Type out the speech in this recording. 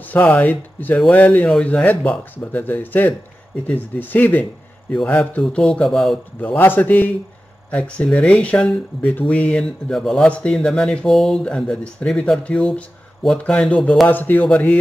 Side, you say, well, you know, it's a headbox, but as I said, it is deceiving. You have to talk about velocity, acceleration between the velocity in the manifold and the distributor tubes, what kind of velocity over here.